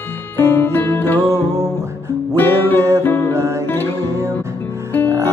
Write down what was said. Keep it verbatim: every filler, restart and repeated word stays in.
And you know, wherever I am,